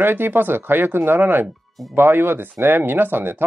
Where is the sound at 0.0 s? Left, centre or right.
Right.